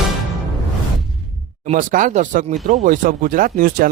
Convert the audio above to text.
નમસ્કાર દર્શક મિત્રો, voice of Gujarat news channel.